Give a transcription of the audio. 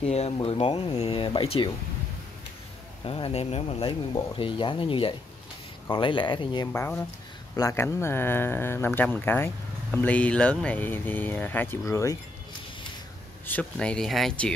Kia 10 món thì 7 triệu. Đó, anh em nếu mà lấy nguyên bộ thì giá nó như vậy. Còn lấy lẻ thì như em báo đó, loa cánh 500 một cái, âm ly lớn này thì 2,5 triệu, súp này thì 2 triệu.